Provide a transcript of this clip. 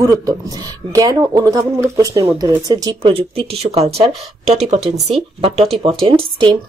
গুরুত্ব। জ্ঞান ও অনুধাবনমূলক প্রশ্নের মধ্যে রয়েছে জীব প্রযুক্তি, টিস্যু কালচার, টটিপটেন্সি বা টটিপটেন্ট স্টেম